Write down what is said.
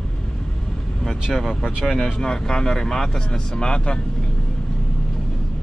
Va čia va apačioj, nežinau, ar kamerai matos, nesimato.